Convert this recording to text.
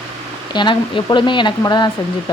எனக்கு எப்பொழுதுமே எனக்கு மட்டும் தான் நான் செஞ்சுப்பேன்.